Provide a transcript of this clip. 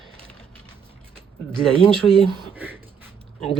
Для іншої.